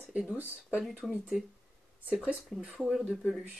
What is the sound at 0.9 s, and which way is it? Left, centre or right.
Speech, centre.